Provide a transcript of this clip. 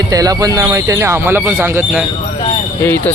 त्याला पण नाही माहिती आणि आम्हाला पण सांगत नाही. हे इथं.